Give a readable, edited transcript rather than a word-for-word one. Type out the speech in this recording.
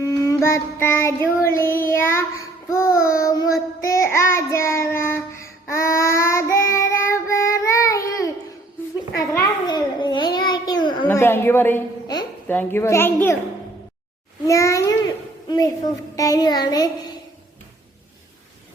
ബത്ത ജൂളിയ പൂമുത്ത് അജറ ആദര പറയും. അത്ര ഞാൻ വായിക്കും. എന്നാ thank you പറയും. Thank you പറയും. Thank you. ഞാനും മിഫുട്ടാനുമാണ്.